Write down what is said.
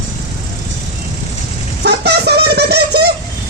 చంపేస్తామని బెదిరించి.